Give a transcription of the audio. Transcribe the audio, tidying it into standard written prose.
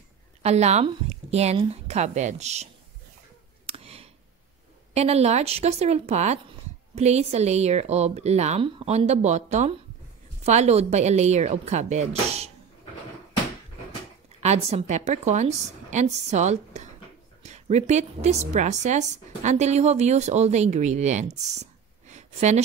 A lamb and cabbage. In a large casserole pot, place a layer of lamb on the bottom, followed by a layer of cabbage. Add some peppercorns and salt. Repeat this process until you have used all the ingredients. Finish.